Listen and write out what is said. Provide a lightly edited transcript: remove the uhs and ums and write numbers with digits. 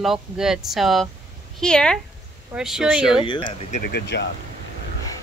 Look good. So here, we'll show you. Yeah, they did a good job.